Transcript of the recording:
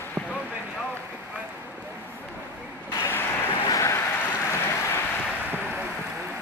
Komm, Benni, auf geht's weiter.